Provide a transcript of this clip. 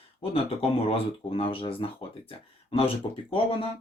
От на такому розвитку вона вже знаходиться. Вона вже попікована.